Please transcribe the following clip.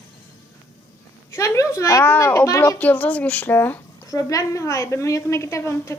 Şu an biliyor musun? Ben yakında bir Aa, o blok yıldız güçlü. Problem mi? Hayır. Ben onun yakına gider ve onu tek.